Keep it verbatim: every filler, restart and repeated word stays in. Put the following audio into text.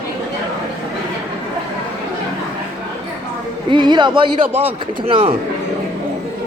이, 이리 와봐, 이리 와봐. 괜찮아.